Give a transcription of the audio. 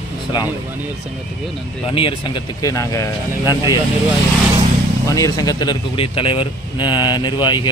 அஸ்ஸலாமு அலைக்கும். வன்னியர் சங்கத்துக்கு நன்றி. வன்னியர் சங்கத்துக்கு நாங்கள் நன்றி. நிர்வாகிகள். வன்னியர் சங்கத்தில் இருக்கக்கூடிய தலைவர், நிர்வாகிகள்.